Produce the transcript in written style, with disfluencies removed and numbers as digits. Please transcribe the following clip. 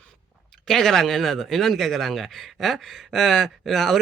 கேட்குறாங்க. என்னன்னு கேட்குறாங்க. அவர்.